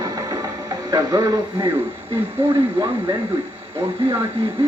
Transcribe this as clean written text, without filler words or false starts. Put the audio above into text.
A world of news in 41 languages on TRT.